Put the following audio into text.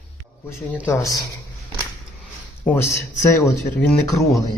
Ось унітаз. Ось цей отвір, він не круглий.